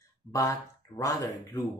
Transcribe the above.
but rather grew.